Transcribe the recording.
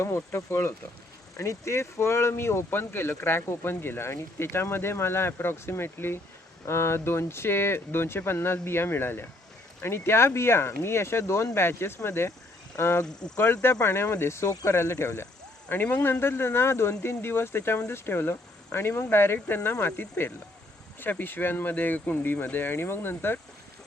मोठं फळ होतं आणि ते फळ मी ओपन केलं, क्रॅक ओपन केलं आणि त्याच्यामध्ये मला ॲप्रॉक्सिमेटली 200-250 बिया मिळाल्या. आणि त्या बिया मी अशा दोन बॅचेसमध्ये उकळत्या पाण्यामध्ये सोक करायला ठेवल्या आणि मग नंतर त्यांना 2-3 दिवस त्याच्यामध्येच ठेवलं आणि मग डायरेक्ट त्यांना मातीत पेरलं, अशा पिशव्यांमध्ये, कुंडीमध्ये. आणि मग नंतर.